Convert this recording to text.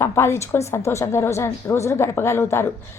సంపాదించుకొని సంతోషంగా రోజును గడపగలుగుతారు.